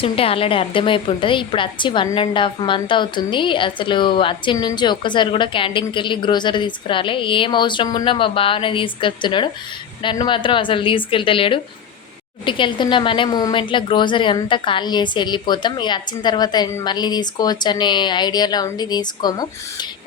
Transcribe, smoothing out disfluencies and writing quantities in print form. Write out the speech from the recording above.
ఉంటే ఆల్రెడీ అర్థమైపోతుంది. ఇప్పుడు వచ్చి 1.5 మంత్ అవుతుంది. అసలు వచ్చిన నుంచి ఒక్కసారి కూడా క్యాంటీన్కి వెళ్ళి గ్రోసరీ తీసుకురాలే. ఏం అవసరం ఉన్నా మా బావనే తీసుకొస్తున్నాడు, నన్ను మాత్రం అసలు తీసుకెళ్తలేడు. చుట్టుకెళ్తున్నామనే మూమెంట్లో గ్రోసరీ అంతా ఖాళీ చేసి వెళ్ళిపోతాం. ఇక వచ్చిన తర్వాత మళ్ళీ తీసుకోవచ్చు అనే ఐడియాలో ఉండి తీసుకోము.